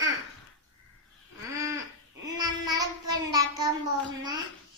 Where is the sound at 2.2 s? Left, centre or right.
Centre.